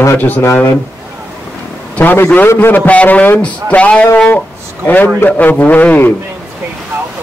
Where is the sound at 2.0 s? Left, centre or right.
Left.